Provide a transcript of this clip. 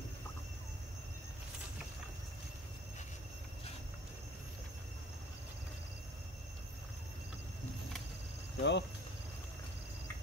ចូល។